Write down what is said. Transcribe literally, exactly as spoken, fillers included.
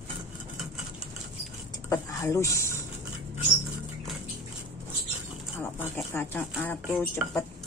Cepet halus. Kalau pakai kacang Arab tuh cepet.